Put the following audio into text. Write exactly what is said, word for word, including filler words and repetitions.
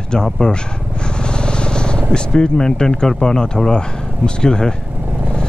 जहाँ पर speed maintain कर पाना थोड़ा मुश्किल है।